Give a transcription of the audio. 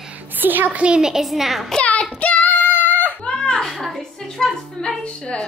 See how clean it is now. Ta-da! Wow, it's a transformation.